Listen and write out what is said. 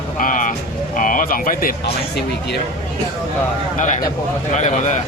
อ๋อก็สองไฟต์ติด เอาไหมซิลอีกทีได้ไหม ก็ เท่าไหร่ แต่โปรโมเตอร์ แล้วแต่โปรโมเตอร์